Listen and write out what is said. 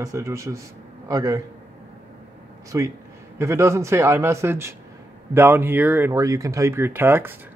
Message, which is okay. Sweet. If it doesn't say iMessage down here and where you can type your text,